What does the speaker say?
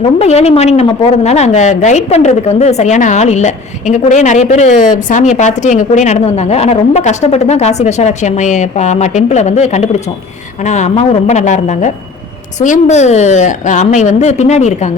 ரொம்ப early morning நம்ம போகிறதுனால அங்கே கைட் பண்ணுறதுக்கு வந்து சரியான ஆள் இல்லை. எங்கள் கூடயே நிறைய பேர் சாமியை பார்த்துட்டு எங்கள் கூடயே நடந்து வந்தாங்க. ஆனால் ரொம்ப கஷ்டப்பட்டு தான் காசி விசாலாட்சி அம்மா டெம்பிளை வந்து கண்டுபிடிச்சோம். ஆனால் அம்மாவும் ரொம்ப நல்லா இருந்தாங்க. சுயம்பு அம்மை வந்து பின்னாடி இருக்காங்க.